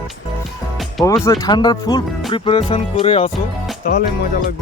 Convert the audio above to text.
অবশ্যই ঠান্ডার ফুল প্রিপারেশন করে আসো, তাহলে মজা লাগবে।